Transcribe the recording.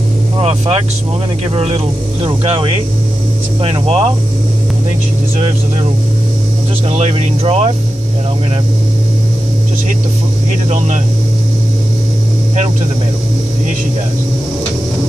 Alright folks, well, I'm going to give her a little go here. It's been a while. I think she deserves a little. I'm just going to leave it in drive, and I'm going to just hit it on the pedal to the metal. Here she goes.